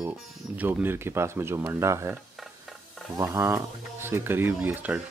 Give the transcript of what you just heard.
जोबनेर के पास में जो मंडा है वहाँ से करीब ये स्टार्ट।